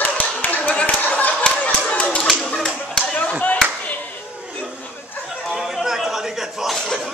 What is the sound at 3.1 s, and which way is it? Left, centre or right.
Clapping, left.